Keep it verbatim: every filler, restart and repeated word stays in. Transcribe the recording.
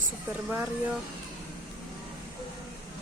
Super Mario.